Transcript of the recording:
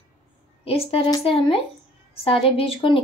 इस तरह से हमें सारे बीज को।